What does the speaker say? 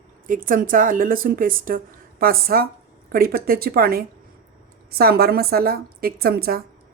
1 चमचा आलं लसूण पेस्ट, 5-6 कढीपत्त्याची पाने, सांबार मसाला 1 चमचा.